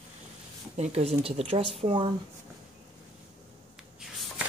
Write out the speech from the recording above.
Then it goes into the dress form.